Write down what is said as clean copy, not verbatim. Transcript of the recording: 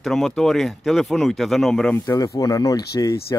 Електромотори. Телефонуйте за номером телефона 060.